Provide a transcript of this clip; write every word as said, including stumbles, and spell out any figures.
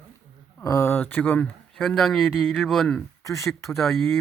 어, 지금 현장 일 위 일 번 주식투자 이.